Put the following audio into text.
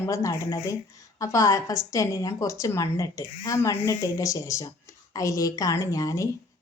നമ്മൾ നടണത്. അപ്പോൾ ഫസ്റ്റ് തന്നെ ഞാൻ കുറച്ച് മണ്ണിട്ട്, ആ മണ്ണിട്ടതിന്റെ ശേഷം അതിലേക്കാണ് ഞാൻ.